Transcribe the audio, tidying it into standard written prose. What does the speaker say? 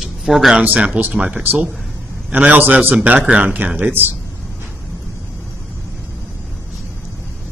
Foreground samples to my pixel, and I also have some background candidates.